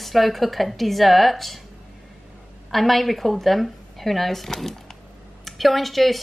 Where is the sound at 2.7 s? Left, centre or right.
Centre.